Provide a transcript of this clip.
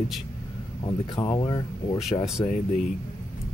On the collar, or should I say the